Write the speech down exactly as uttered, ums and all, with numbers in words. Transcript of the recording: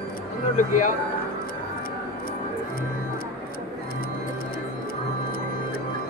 ഇങ്ങോട്ട് ലുക്ക് ചെയ്യാം.